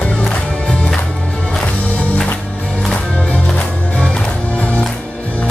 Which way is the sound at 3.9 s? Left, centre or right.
Left.